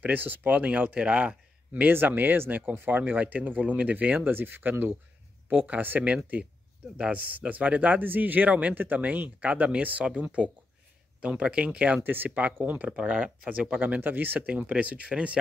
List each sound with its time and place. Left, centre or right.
0.0 s speech: right
1.9 s speech: right
4.2 s speech: right
12.0 s speech: right